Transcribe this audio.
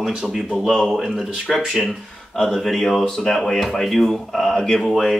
Links will be below in the description of the video, so that way if I do a giveaway